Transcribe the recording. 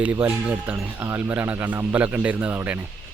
ബലിപാലിന്റെ അടുത്താണ്. ആൽമരാണ് കാണുന്നത്. അമ്പലമൊക്കെ ഉണ്ടായിരുന്നത് അവിടെയാണ്.